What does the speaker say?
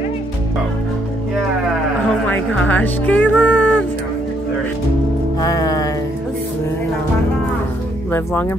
Oh, yeah. Oh my gosh, Caleb! Hi. Live long and